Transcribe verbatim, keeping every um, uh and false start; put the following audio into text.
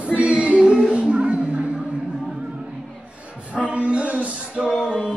Free from the storm.